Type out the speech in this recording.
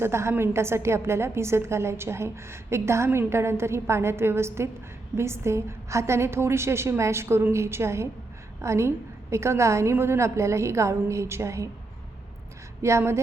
10 मिनिटासाठी आपल्याला भिजत घालायची आहे. एक 10 मिनिटानंतर ही पाण्यात व्यवस्थित भिजते. हाताने थोडीशी अशी मॅश करून घ्यायची आहे आणि एका गाळणीमधून आपल्याला ही गाळून घ्यायची आहे. यामध्ये.